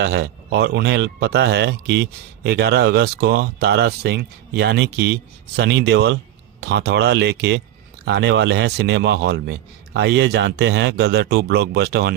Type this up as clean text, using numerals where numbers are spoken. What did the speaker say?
है और उन्हें पता है कि 11 अगस्त को तारा सिंह यानी कि सनी देओल हथौड़ा लेके आने वाले हैं सिनेमा हॉल में। आइए जानते हैं गदर 2 ब्लॉकबस्टर होने।